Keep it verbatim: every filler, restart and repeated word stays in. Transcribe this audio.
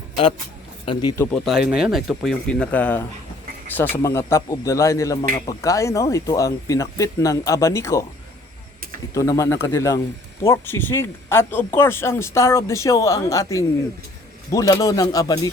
At andito po tayo ngayon. Ito po yung pinaka isa sa mga top of the line nilang mga pagkain. No? Ito ang pinakbit ng Abanico. Ito naman ang kanilang pork sisig. At of course, ang star of the show, ang ating bulalo ng Abanico.